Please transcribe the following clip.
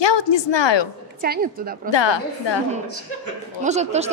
Я вот не знаю. Тянет туда просто. Да. Может, то, что